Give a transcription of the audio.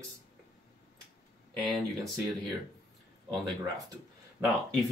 And you can see it here on the graph too. Now, if